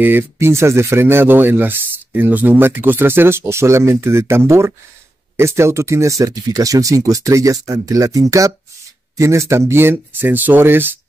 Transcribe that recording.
Pinzas de frenado en los neumáticos traseros o solamente de tambor. Este auto tiene certificación 5 estrellas ante Latin NCAP. Tienes también sensores.